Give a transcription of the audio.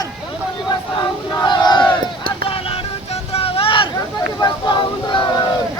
अर्धा लाडू चंद्रावर.